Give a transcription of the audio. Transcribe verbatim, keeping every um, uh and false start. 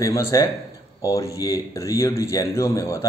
Famous है और ये रियो डी जेनेरियो में हुआ था।